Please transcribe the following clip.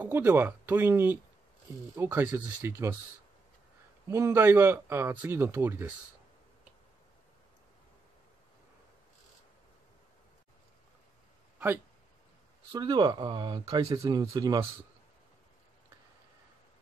ここでは問い2を解説していきます。問題は次の通りです。はい。それでは解説に移ります。